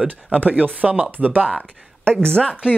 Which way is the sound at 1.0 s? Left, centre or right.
Right.